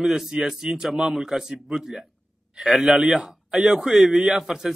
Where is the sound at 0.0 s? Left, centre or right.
Centre.